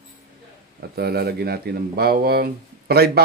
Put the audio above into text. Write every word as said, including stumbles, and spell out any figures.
At uh, lalagyan natin ng bawang. Fried bawang.